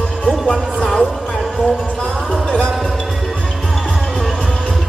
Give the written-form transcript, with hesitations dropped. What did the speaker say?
ทุกวันเสาร์8 โมงเช้านะครับ